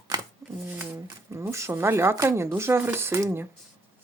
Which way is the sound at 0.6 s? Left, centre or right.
Right.